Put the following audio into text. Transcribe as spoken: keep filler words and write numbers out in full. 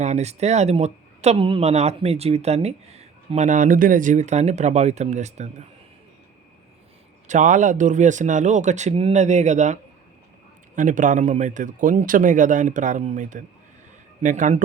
రాణిస్తే అది మొత్తం మన ఆత్మీయ జీవితాన్ని, మన అనుదిన జీవితాన్ని ప్రభావితం చేస్తుంది. చాలా దుర్వ్యసనాలు ఒక చిన్నదే కదా అని ప్రారంభమవుతుంది, కొంచెమే కదా అని ప్రారంభమవుతుంది. నేను కంట్రోల్.